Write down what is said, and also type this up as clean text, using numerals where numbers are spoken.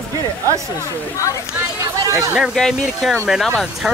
Get it, Usher, shorty. And she never gave me the camera, man. I'm about to turn.